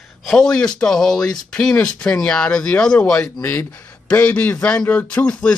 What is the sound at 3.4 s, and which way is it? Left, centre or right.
Speech, left.